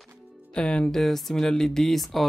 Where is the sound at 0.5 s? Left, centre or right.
Left.